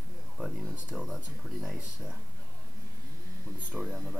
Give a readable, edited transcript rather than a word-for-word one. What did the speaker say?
But even still, that's a pretty nice, with the story on the back.